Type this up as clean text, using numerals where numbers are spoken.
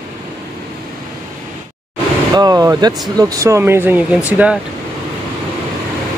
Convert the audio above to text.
Oh, that looks so amazing. You can see that.